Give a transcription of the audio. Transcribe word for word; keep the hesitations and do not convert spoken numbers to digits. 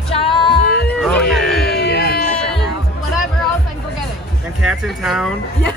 Job. Oh, yeah. Yes. Whatever else I'm forgetting. And Cats in Town. Yeah.